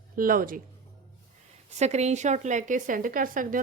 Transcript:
لو جی، سکرین شاٹ لے کے سینڈ کر سکدے ہو۔